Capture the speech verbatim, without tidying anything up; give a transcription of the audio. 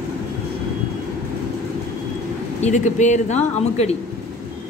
இதுக்கு பேர் தான் அமுக்கடி.